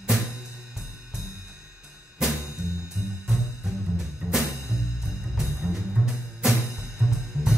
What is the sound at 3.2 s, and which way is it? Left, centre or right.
Music, centre.